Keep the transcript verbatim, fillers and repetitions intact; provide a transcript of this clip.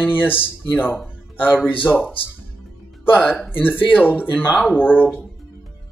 You know, uh, results. But in the field, in my world,